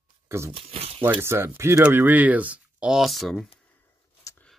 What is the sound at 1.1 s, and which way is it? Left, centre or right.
Speech, right.